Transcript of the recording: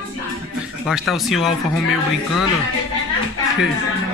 Lá está o senhor Alfa Romeo brincando.